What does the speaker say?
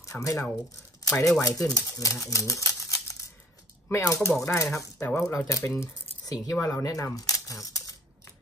ทำให้เราไปได้ไวขึ้นใช่ไหมฮะอย่างนี้ ไม่เอาก็บอกได้นะครับ แต่ว่าเราจะเป็นสิ่งที่ว่าเราแนะนำนะครับ